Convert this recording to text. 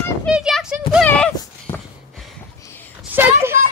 P. Jackson Griff. So.